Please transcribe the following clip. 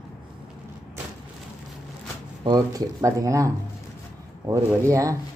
Okay, பார்த்தீங்களா? ஒரு வழியாக.